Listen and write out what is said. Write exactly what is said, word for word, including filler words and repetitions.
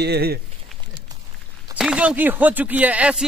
ये, ये। चीजों की हो चुकी है ऐसी।